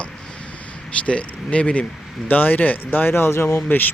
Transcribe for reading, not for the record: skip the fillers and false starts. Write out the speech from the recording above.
İşte ne bileyim daire alacağım 15.